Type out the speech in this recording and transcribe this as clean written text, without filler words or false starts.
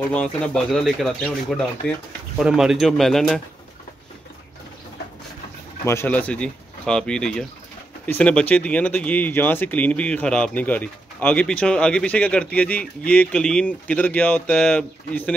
और वहाँ से ना बाजरा लेकर आते हैं और इनको डालते हैं। और हमारी जो मेलन है माशाल्लाह से जी खा पी रही है। इसने बच्चे दिए ना तो ये यहाँ से क्लीन भी ख़राब नहीं कर रही। आगे पीछे क्या करती है जी, ये क्लीन किधर गया होता है, इसने।